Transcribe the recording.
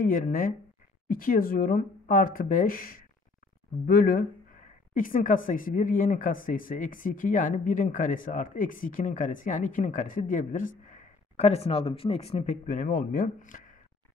Yerine 2 yazıyorum. Artı 5 bölü x'in katsayısı 1, y'nin katsayısı eksi 2, yani 1'in karesi artı eksi 2'nin karesi, yani 2'nin karesi diyebiliriz. Karesini aldığım için eksinin pek bir önemi olmuyor.